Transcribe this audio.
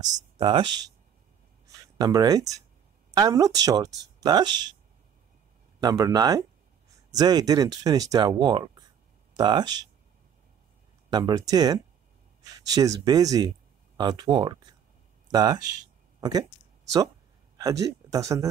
Dash. Number 8, I'm not short. Dash. Number 9, they didn't finish their work. Dash. Number 10, she's busy at work. Dash. Okay, so ሕጂ እታ sentence.